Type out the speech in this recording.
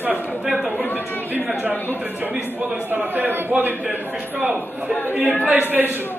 Svašta, teta u vrtiću, dimnjačar, nutricionist, vodoinstalater, voditelj, fiškal i PlayStation.